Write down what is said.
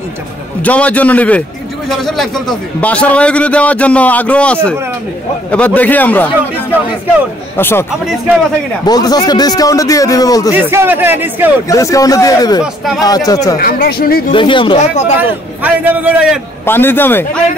জমার জন্য নিবে। বাসার ভাই কিন্তু দেওয়ার জন্য আগ্রহ আছে। এবার দেখি আমরা। দর্শক বলতেছে আজকে ডিসকাউন্টে দিয়ে দিবে, বলতেছে ডিসকাউন্টে দিয়ে দিবে। আচ্ছা আচ্ছা, দেখি আমরা পানির দামে।